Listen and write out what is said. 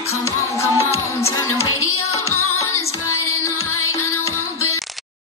Come on, come on, turn the radio on. It's Friday night and I won't be.